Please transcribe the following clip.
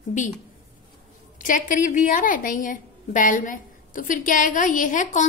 B. Check करिए B आ रहा है, नहीं है बैल में, तो फिर क्या आएगा, ये है।